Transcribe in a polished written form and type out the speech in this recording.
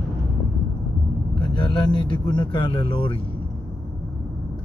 Dan jalan ni digunakan oleh lori.